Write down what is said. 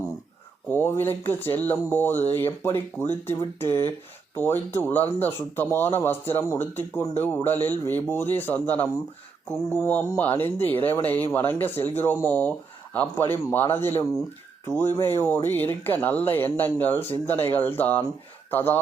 கோவிலுக்கு செல்லும் போது எப்படி குளித்துவிட்டு தோய்த்து உலர்ந்த சுத்தமான வஸ்திரம் உடுத்திக்கொண்டு உடலில் விபூதி, சந்தனம், குங்குமம் அணிந்து இறைவனை வணங்க செல்கிறோமோ, அப்படி மனதிலும் தூய்மையோடு இருக்க நல்ல எண்ணங்கள், சிந்தனைகள் தான்.